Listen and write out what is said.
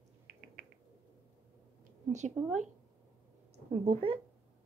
Boop it.